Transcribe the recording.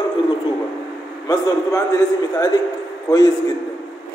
الرطوبة. مصدر الرطوبة عندي لازم يتعالج كويس جدا.